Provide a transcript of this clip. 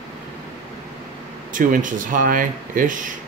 2 inches high-ish.